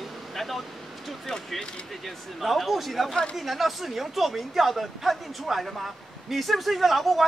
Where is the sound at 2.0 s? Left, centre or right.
Centre.